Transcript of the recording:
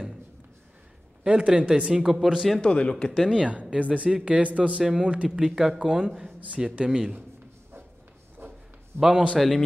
El 35% de lo que tenía, es decir, que esto se multiplica con 7000. Vamos a eliminar.